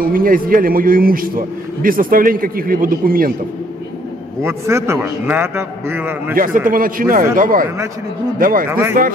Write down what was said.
У меня изъяли мое имущество без составления каких-либо документов. Вот с этого надо было начинать. Я с этого начинаю, давай. Вы начали грубить. Давай, ты старше.